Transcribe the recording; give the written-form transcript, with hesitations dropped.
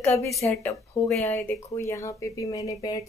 का भी सेटअप हो गया है। देखो यहाँ पे भी मैंने बेड